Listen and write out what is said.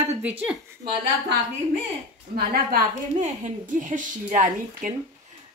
Tu dibê çi? Mala bavê me, mala bavê me hingî hiş şîranî dikin.